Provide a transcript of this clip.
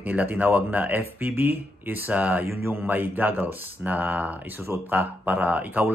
Nila tinawag na FPV is yun yung may goggles na isusuot ka para ikaw.